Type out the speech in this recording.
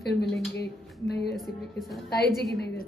फिर मिलेंगे एक नई रेसिपी के साथ, ताई जी की नई रेसिपी।